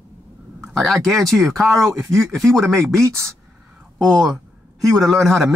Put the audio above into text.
Like, I guarantee you, if Cairo, if he would have made beats, or he would have learned how to